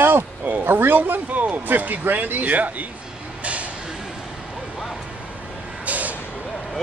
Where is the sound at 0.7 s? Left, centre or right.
Right.